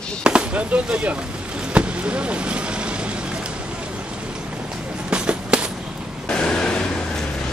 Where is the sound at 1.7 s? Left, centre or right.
Centre.